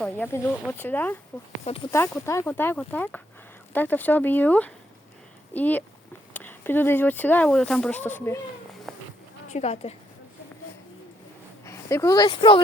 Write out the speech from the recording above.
Я піду от сюди, вот так, вот так, вот так, вот так. Вот так то все обійду. І піду десь от сюди, я буду там просто собі чекати. Ти коли спробую.